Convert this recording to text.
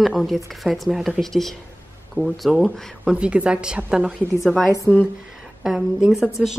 Und jetzt gefällt es mir halt richtig gut so. Und wie gesagt, ich habe dann noch hier diese weißen Dings dazwischen.